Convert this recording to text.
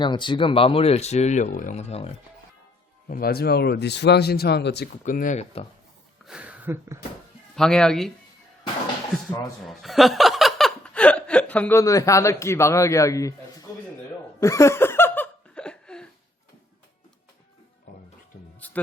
그냥 지금 마무리를 지으려고 영상을. 그럼 마지막으로 네 수강 신청한 거 찍고 끝내야겠다. 방해하기? 잘하지 마세요. 한건우의 한 학기 망하게 하기. 야, 두꺼비 좀 내려. 아, 좋겠네.